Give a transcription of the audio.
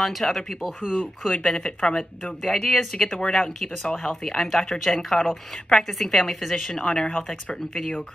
To other people who could benefit from it. The idea is to get the word out and keep us all healthy. I'm Dr. Jen Caudle, practicing family physician, on-air health expert, and video